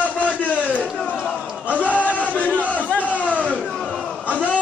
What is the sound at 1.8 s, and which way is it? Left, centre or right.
Battle cry, left.